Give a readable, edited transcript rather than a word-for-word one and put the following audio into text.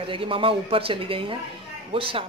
जाएगी। मामा ऊपर चली गई हैं, वो शाम।